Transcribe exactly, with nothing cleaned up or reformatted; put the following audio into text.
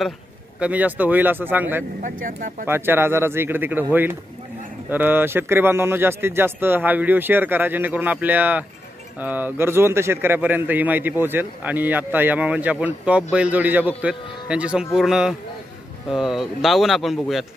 कमी जास्त होईल असं सांगतायत. पाच चार हजाराचं इकडे तिकडे होईल. तर अ, शेतकरी बांधवांनो, जास्तीत जास्त हा व्हिडिओ शेअर करा, जेणेकरून आपल्या अ, गरजूवंत शेतकऱ्यापर्यंत ही माहिती पोहोचेल. आणि आत्ता या मामांची आपण टॉप बैलजोडी ज्या बघतोय त्यांची संपूर्ण अ, दावण आपण बघूयात.